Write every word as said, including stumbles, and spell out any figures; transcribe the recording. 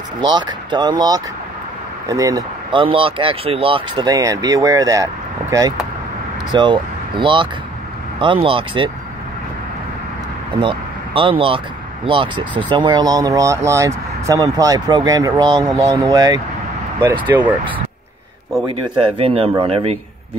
Lock to unlock, and then unlock actually locks the van. Be aware of that, okay? So lock unlocks it, and the unlock locks it. So somewhere along the lines, someone probably programmed it wrong along the way, but it still works. What we do with that V I N number on every